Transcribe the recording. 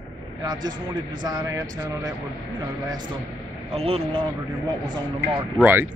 And I just wanted to design an antenna that would, you know, last a little longer than what was on the market. Right.